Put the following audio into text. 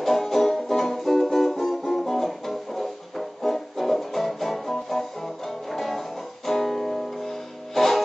(no speech)